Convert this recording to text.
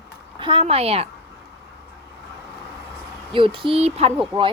5 ไมล์อ่ะ อยู่ที่